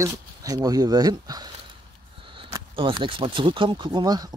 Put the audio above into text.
Hängen wir hier wieder hin. Wenn wir das nächste Mal zurückkommen, gucken wir mal, ob